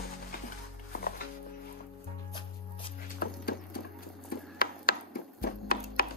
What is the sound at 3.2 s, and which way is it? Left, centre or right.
Horse, left.